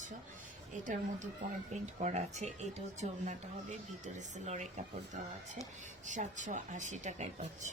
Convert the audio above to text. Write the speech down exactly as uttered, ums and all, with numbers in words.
এটার মধ্যে point print করা আছে। এটা হচ্ছে ওড়নাটা হবে, ভিতরে সেলোয়ারের কাপড় দেওয়া আছে। সাতশো আশি টাকায় পাচ্ছ।